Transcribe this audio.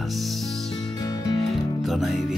To nejvíc.